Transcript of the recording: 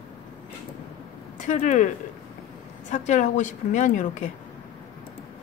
틀을 삭제를 하고 싶으면 이렇게.